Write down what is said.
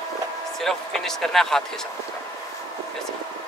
सिर्फ फिनिश करना है हाथ के साथ, ऐसे।